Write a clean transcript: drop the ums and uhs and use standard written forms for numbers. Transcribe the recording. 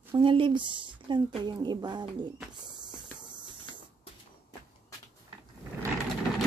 Mga leaves lang to, yung iba leaves.